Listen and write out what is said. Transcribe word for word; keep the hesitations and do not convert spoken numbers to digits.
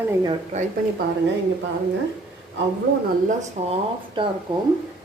நீங்கள் ட்ரை பண்ணி பாருங்கள். இங்கே பாருங்கள், அவ்வளோ நல்லா சாஃப்டாக இருக்கும்.